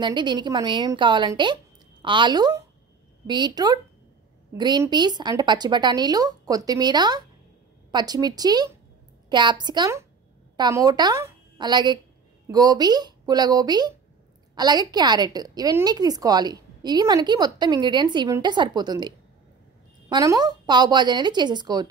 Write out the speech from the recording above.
అండి. దీనికి మనం ఏమేమి కావాలంటే ఆలు, beetroot, green peas అంటే పచ్చి బఠానీలు, కొత్తిమీర, పచ్చిమిర్చి, క్యాప్సికమ్, టమోటా, అలాగే గోబీ, పులగోబీ, అలాగే క్యారెట్, ఇవన్నీ తీసుకోవాలి. ఇవి మనకి మొత్తం ఇంగ్రీడియంట్స్ ఇవి ఉంటే సరిపోతుంది. మనము పావు బాజీ అనేది చేసేసుకోవచ్చు.